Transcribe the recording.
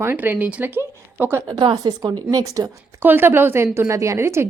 2 ఇంచులకి ఒక రాసేసుకోండి. నెక్స్ట్ కొలత బ్లౌజ్ ఎంత ఉన్నది అనేది చెక్.